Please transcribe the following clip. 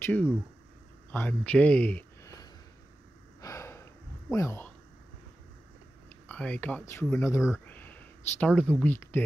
2. I'm Jay. Well, I got through another start of the weekday.